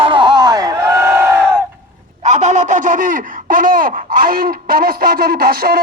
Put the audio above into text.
হয়। আদালতে যদি কোনো আইন ব্যবস্থা যদি ধর্ষণ।